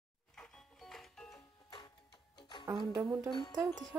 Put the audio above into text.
አሁን ደግሞ እንደምታዩት ይኸው።